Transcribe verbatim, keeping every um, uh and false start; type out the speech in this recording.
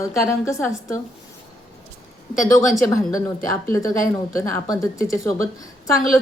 कारण कसं असतं, त्या दोघांचे भांडण होते, आपलं तर काही नव्हतं ना, आपण तर तिच्यासोबत चांगलं.